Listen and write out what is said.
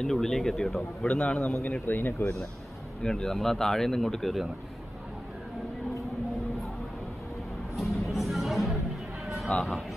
ഇതിന്റെ ഉള്ളിലേക്ക് എത്തി കേട്ടോ. ഇവിടെ നിന്നാണ് നമുക്കിനി ട്രെയിനൊക്കെ വരുന്നത്. ഇത് കണ്ടില്ലേ, നമ്മൾ ആ താഴെ നിന്ന് ഇങ്ങോട്ട് കയറി വന്നത്. ആഹാ.